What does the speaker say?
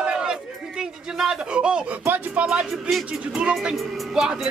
Não entende de nada. Ou pode falar de beat, Didu não tem guarda.